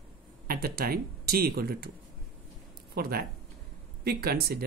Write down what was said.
at the time t equal to 2. For that, we consider